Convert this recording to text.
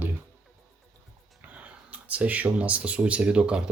Це що в нас стосується відеокарти.